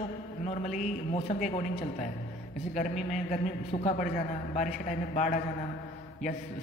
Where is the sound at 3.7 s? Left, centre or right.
Left.